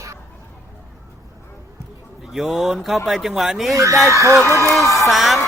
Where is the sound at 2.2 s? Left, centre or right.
Centre.